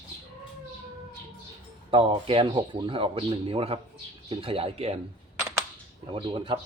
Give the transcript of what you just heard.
ต่อแกน6หุ่นให้ออกเป็น1นิ้วนะครับ เป็นขยายแกน เดี๋ยวมาดูกันครับ